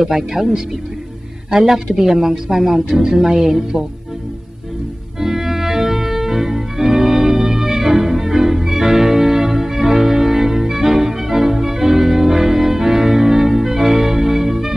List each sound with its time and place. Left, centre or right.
0.0 s music: centre
1.5 s music: centre
5.2 s music: centre